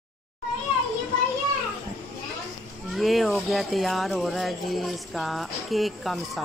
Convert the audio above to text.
ये हो गया, तैयार हो रहा है जी इसका केक का मसाला।